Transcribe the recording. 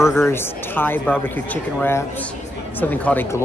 Burgers, Thai barbecue chicken wraps, something called a